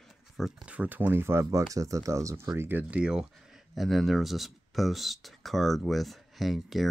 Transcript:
For 25 bucks, I thought that was a pretty good deal. And then there was this postcard with Hank.